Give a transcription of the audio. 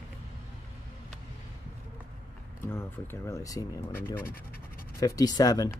I don't know if we can really see me and what I'm doing. 57.